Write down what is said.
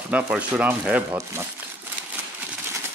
अपना परशुराम है बहुत मस्त।